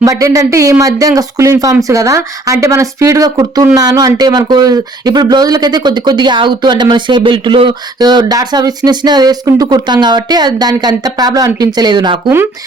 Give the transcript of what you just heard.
But ఏంటంటే ఈ మధ్య ఇంకా స్కూల్ యూనిఫామ్స్ కదా, అంటే మనం స్పీడ్గా కుడుతున్నాను అంటే మనకు ఇప్పుడు బ్లౌజులకైతే కొద్ది కొద్దిగా ఆగుతూ అంటే మన షేప్ బెల్ట్లు డాట్స్ అవి చిన్న చిన్నగా వేసుకుంటూ కుడతాం కాబట్టి అది దానికి అంత ప్రాబ్లం అనిపించలేదు నాకు.